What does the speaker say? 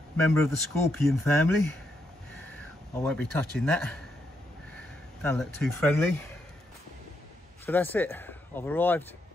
Member of the scorpion family. I won't be touching that. Don't look too friendly. So that's it. I've arrived.